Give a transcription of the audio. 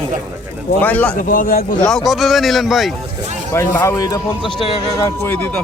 ভাই, লাউ কত দিয়ে নিলেন ভাই? ভাই, লাউ এটা 50 টাকা কাকা কই দিতে।